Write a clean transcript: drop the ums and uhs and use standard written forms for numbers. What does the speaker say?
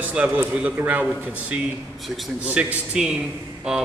This level, as we look around, we can see 16.